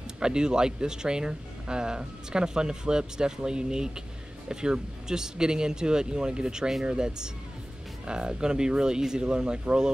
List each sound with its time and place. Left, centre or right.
0.2 s speech: centre